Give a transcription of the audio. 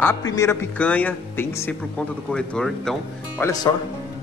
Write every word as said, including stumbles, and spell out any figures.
A primeira picanha tem que ser por conta do corretor, então, olha só.